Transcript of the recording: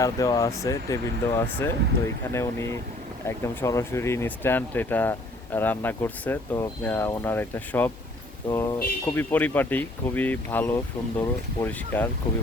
দেওয়া আছে, টেবিল দেওয়া আছে। তো এখানে উনি একদম সরাসরি ইনস্ট্যান্ট এটা রান্না করছে। তো ওনার এটা সব তো খুবই পরিপাটি, খুবই ভালো, সুন্দর, পরিষ্কার, খুবই।